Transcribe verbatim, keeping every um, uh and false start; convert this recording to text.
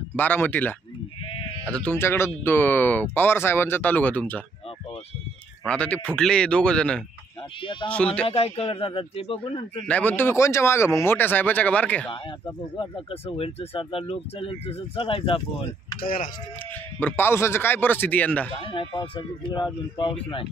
बारामतीला. आता तुमच्याकडं दो- पवार साहेबांचा तालुका तुमचा. हा, पवार साहेब. पण आता ते फुटले दोघं जण. हा, ते आता सुलते- आम्हाला काय कळत आता, ते बघू नंतर. नाही, पण तुम्ही कोणच्या मागं मग, मोठ्या साहेबाच्या का बारक्या? काय आता बघू, आता कसं होईल तसं, आता लोक चालेल तसं चालायचं आपण. बरं, पावसाचं काय परिस्थिती यंदा? काय नाही, पावसाची तिकडे अजून पाऊस नाही.